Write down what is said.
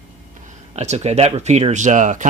That's okay. That repeater's kind